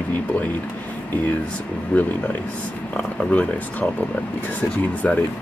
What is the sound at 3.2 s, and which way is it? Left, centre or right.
Speech, centre.